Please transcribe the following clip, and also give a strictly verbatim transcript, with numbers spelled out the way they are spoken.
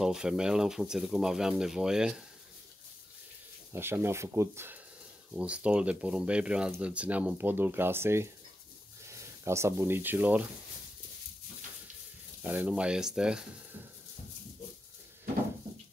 Sau o femelă, în funcție de cum aveam nevoie. Așa mi-am făcut un stol de porumbei. Prima dată îl țineam în podul casei, casa bunicilor, care nu mai este.